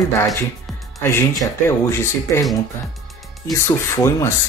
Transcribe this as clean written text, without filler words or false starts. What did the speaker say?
Realidade, a gente até hoje se pergunta: isso foi uma